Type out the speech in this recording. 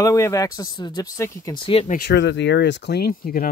Now that we have access to the dipstick, you can see it. Make sure that the area is clean. You can